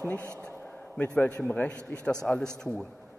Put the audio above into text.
Nicht, mit welchem Recht ich das alles tue.